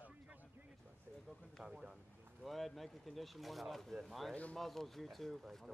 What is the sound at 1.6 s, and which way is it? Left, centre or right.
Speech, centre.